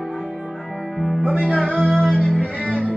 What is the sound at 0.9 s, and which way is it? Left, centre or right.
Speech, centre.